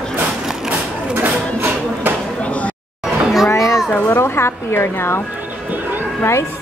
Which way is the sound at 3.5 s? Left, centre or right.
Left.